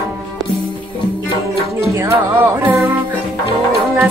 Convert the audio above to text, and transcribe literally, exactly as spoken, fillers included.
Nigorim.